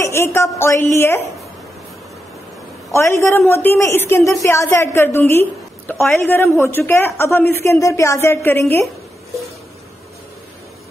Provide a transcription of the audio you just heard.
1 cup oil लिया है। Oil गर्म होती ही मैं इसके अंदर प्याज ऐड कर दूंगी। तो ऑयल गर्म हो चुका है, अब हम इसके अंदर प्याज ऐड करेंगे।